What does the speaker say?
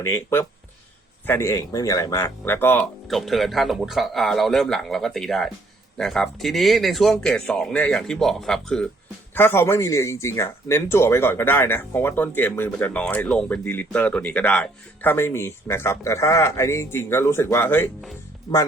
นี้ปุ๊บ แค่นี้เองไม่มีอะไรมาก แล้วก็จบ turn ถ้าสมมติเขาเราเริ่มหลังเราก็ตีได้นะครับ ทีนี้ในช่วงเกรด2เนี่ยอย่างที่บอกครับคือ ถ้าเขาไม่มี rear จริงๆอ่ะเน้นจั่วไปก่อนก็ได้นะ เพราะว่าต้นเกมมือมันจะน้อยลงเป็นดีลิเตอร์ตัวนี้ก็ได้ ถ้าไม่มีนะครับ แต่ถ้าไอ้นี่จริงๆก็รู้สึกว่าเฮ้ย มัน